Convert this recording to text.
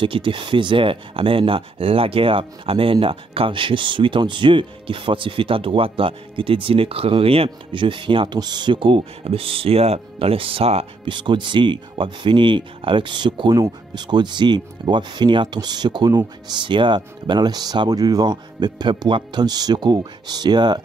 Qui te faisait, amen, la guerre, amen, car je suis ton Dieu qui fortifie ta droite, qui te dit ne crains rien, je viens à ton secours. Monsieur, dans les ça, puisqu'on dit, on va venir avec secours nous, puisqu'on dit, on va venir à ton secours nous, Seigneur, dans les sables du vent, mais peuple pour attendre secours, Seigneur.